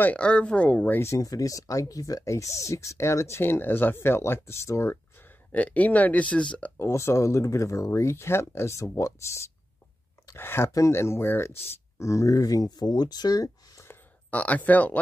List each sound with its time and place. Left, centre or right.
0.0 s speech: centre
1.0 s speech: left; by 6.7 s centre
6.8 s speech: left
10.3 s speech: left
14.3 s speech: centre